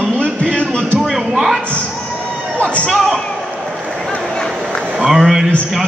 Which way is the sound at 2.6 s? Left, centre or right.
Left.